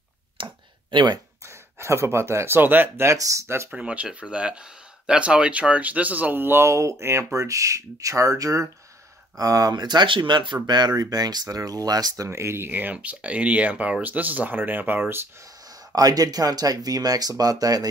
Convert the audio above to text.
Anyway, enough about that. So that's pretty much it for that. That's how I charge. This is a low amperage charger. It's actually meant for battery banks that are less than 80 amps, 80 amp hours. This is 100 amp hours. I did contact VMAX about that, and they